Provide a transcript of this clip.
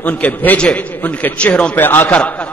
उनके भेजे उनके चेहरों पे आकर।